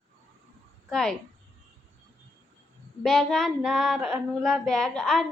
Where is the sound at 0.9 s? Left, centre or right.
Centre.